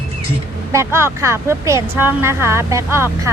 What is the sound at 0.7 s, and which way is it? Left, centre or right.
Speech, centre.